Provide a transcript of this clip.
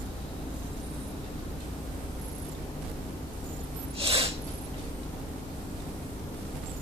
(no speech)